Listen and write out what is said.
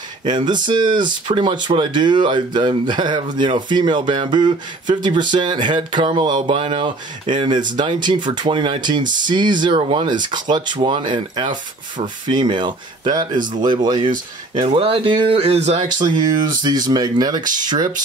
And this is pretty much what I do. I have, you know, female bamboo, 50% het caramel albino, and it's 19 for 2019. C01 is clutch 1 and F for female. That is the label I use. And what I do is I actually use these magnetic strips.